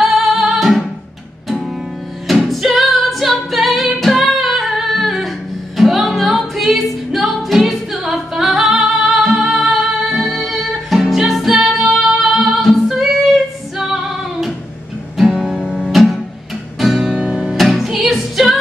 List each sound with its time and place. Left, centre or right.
0.0 s music: centre
2.2 s music: centre
15.1 s music: centre
16.8 s music: centre
17.6 s music: centre